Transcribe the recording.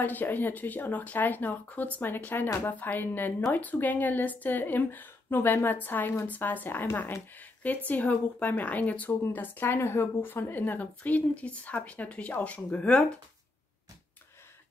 Wollte ich euch natürlich auch noch gleich noch kurz meine kleine, aber feine Neuzugängeliste im November zeigen. Und zwar ist ja einmal ein Rezi-Hörbuch bei mir eingezogen, das kleine Hörbuch von Innerem Frieden. Dieses habe ich natürlich auch schon gehört.